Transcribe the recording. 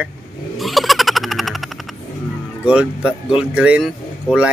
Gold rin kulay.